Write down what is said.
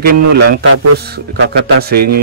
Mo lang tapos kakatasin.